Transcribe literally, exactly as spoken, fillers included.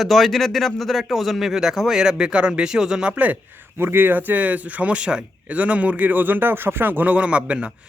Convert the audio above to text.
দশ দিনের দিন আপনাদের একটা ওজন মেপে দেখাবো। এরা কারণ বেশি ওজন মাপলে মুরগির হচ্ছে সমস্যা হয়, এজন্য মুরগির ওজনটা সবসময় ঘন ঘন মাপবেন না।